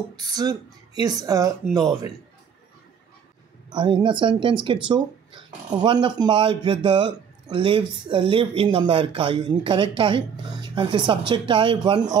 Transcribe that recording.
Books is a novel. هاڻي هن سينٽينس کي ڏسو، One of my brother live in America, اهو انڪريڪٽ آهي ۽ هتي سبجيڪٽ آهي ون.